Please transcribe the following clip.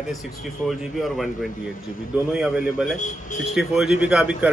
64 GB और 128 GB दोनों ही available है। 64 GB का अभी।